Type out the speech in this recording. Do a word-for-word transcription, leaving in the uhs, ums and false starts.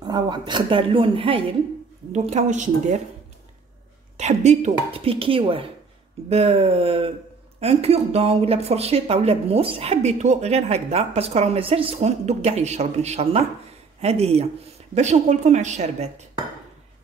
راهو خدا لون هايل. دوكا واش ندير؟ تحبيتو تبيكيوه ب un cure-dent ولا بفرشيطه ولا بموس، حبيتو غير هكذا parce que راه مازال سخون، دوك كاع يشرب ان شاء الله. هذه هي باش نقول لكم على الشربات.